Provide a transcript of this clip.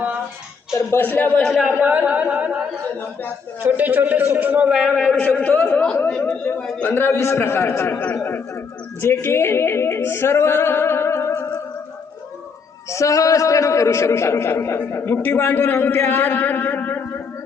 तर बसल्या बसल्या आपण छोटे छोटे सूक्ष्म व्यायाम करू शकतो, 15-20 प्रकारचे, जे की सर्व सहजतेनं करू शकतात. मुठ्ठी बांधून अंगठे आत.